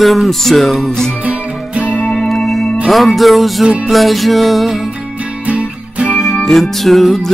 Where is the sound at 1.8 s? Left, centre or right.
Left.